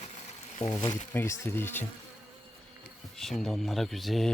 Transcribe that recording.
Oğula gitmek istediği için. Şimdi onlara güzel.